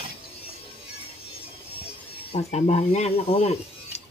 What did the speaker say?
Pas tambahannya anak man.